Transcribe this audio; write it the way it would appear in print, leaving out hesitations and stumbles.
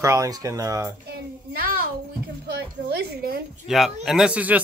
Crawlings can. And now we can put the lizard in. Yeah, and this is just.